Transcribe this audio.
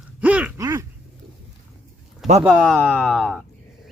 Baba.